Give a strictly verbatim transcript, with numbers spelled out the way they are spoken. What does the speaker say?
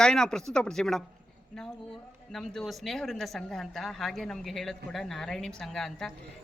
ಗಾಯನ ಪ್ರಸ್ತುತಪಡಿಸಿ ಮೇಡಮ್. ನಾವು ನಮ್ಮದು ಸ್ನೇಹವೃಂದ ಸಂಘ ಅಂತ, ಹಾಗೆ ನಮಗೆ ಹೇಳೋದು ಕೂಡ ನಾರಾಯಣಿ ಸಂಘ ಅಂತ.